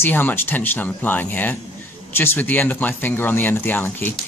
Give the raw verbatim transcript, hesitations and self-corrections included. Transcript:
See how much tension I'm applying here, just with the end of my finger on the end of the Allen key.